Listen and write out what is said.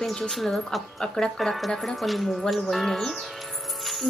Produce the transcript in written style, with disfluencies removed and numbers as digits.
చూస్తున్నారు, అక్కడక్కడక్కడక్కడ కొన్ని మువ్వలు పోయినాయి.